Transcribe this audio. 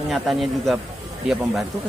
Nyatanya juga dia pembantu.